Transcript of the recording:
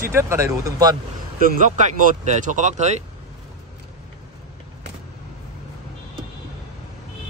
Chi tiết và đầy đủ từng phần, từng góc cạnh một để cho các bác thấy.